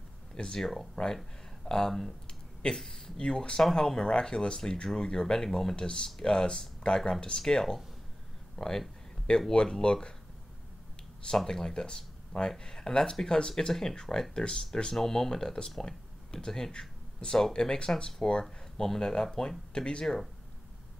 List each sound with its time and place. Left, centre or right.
0.3 s speech: centre
1.7 s speech: centre
2.2 s a sound: centre
3.2 s speech: centre
5.8 s speech: centre
11.3 s speech: centre